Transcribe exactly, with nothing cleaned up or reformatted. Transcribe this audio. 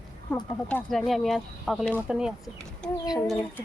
মাথা ফাথা আঁচড়াইনি আমি, আর পাগলের মতনই আছি, সুন্দর লাগছে।